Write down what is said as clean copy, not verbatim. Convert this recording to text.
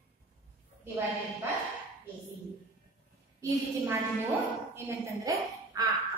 Divided by AC. ಈ ರೀತಿ ಮಾಡಿ ನೀವು ಏನಂತಂದ್ರೆ ಆ.